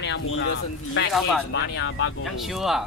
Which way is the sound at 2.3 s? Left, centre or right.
Centre.